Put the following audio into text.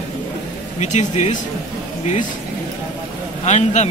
which is this, and the